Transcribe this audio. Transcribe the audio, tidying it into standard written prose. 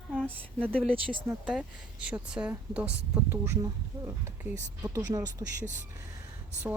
Ось, не дивлячись на те, що це досить потужно, такий потужно ростущий сорт.